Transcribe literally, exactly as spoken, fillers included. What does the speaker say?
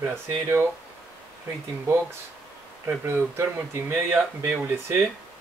Brasero, Rating Box, reproductor multimedia B U L C.